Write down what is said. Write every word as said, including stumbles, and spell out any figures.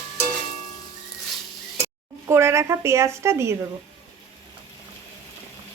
করে রাখা পেঁয়াজটা দিয়ে দেবো।